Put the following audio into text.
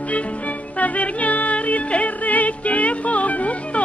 Ταβερνιάρη φέρε και έχω γουστό.